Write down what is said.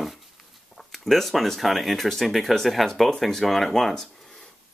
This one is kind of interesting because it has both things going on at once.